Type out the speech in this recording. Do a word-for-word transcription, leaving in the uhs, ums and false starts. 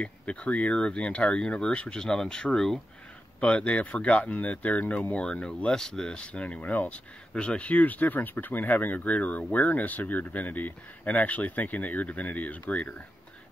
The creator of the entire universe, which is not untrue, but they have forgotten that they're no more or no less this than anyone else. There's a huge difference between having a greater awareness of your divinity and actually thinking that your divinity is greater.